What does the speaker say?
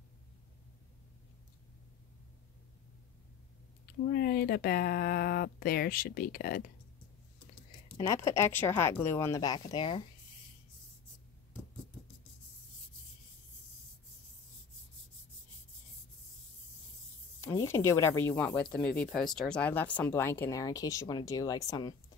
Right about there should be good. And I put extra hot glue on the back of there. And you can do whatever you want with the movie posters. I left some blank in there in case you want to do like some